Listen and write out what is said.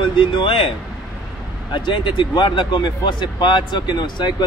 Di Noè. La gente ti guarda come fosse pazzo, che non sai.